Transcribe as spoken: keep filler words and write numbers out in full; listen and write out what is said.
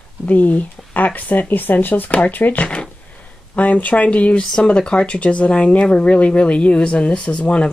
The Accent Essentials cartridge. I am trying to use some of the cartridges that I never really, really use, and this is one of